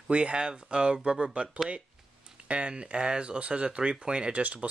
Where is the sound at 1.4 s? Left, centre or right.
Right.